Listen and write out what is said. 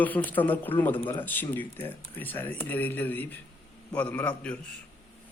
Windows'un standart kurulum adımları, şimdi yükle vesaire, ileri ileri deyip bu adımları atlıyoruz.